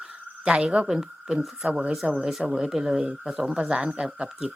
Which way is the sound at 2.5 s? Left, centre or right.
Centre.